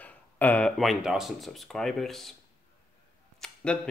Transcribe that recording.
1000 subscribers. That